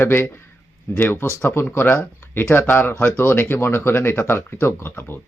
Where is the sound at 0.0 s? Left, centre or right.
Left.